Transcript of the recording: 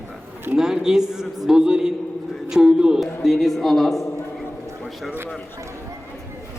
Nergis Bozarin Köylüoğlu, Deniz Alaz. Başarılar.